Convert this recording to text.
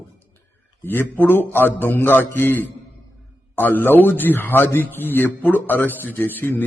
ఎప్పుడు ఆ దొంగకి, ఆ లవ్ జిహాదీకి ఎప్పుడు అరెస్ట్ చేసి?